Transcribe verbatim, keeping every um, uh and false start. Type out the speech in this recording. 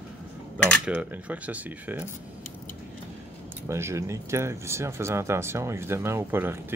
Donc, euh, une fois que ça c'est fait, ben, je n'ai qu'à visser en faisant attention évidemment aux polarités.